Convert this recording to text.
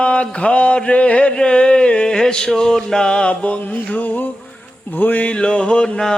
ঘরে রে সোনা বন্ধু ভুইল না।